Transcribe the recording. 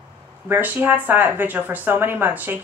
Where she had sat at vigil for so many months, shaking.